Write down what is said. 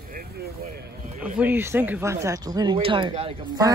What do you think about that Leaning Tower?